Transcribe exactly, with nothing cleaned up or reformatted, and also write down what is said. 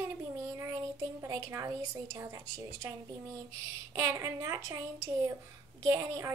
To be mean or anything, but I can obviously tell that she was trying to be mean, and I'm not trying to get any